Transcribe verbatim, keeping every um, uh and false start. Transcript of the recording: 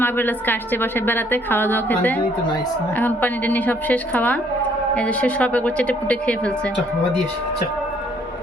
মা বেলাসকে আসছে বাসায় বেড়াতে, খাওয়া দাওয়া খেতে। তো নাইস। এখন পানি টানি সব শেষ খাওয়া, এই যে সে সব একবার চেটে পুটে খেয়ে ফেলছে। বাবা দিয়ে।